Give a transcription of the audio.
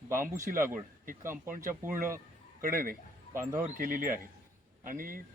बांबूची लागवड ही कंपाऊंडच्या पूर्ण कडेने बांधावर केलेली आहे आणि.